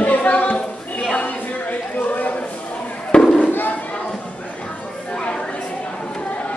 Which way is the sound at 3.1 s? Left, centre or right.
Left.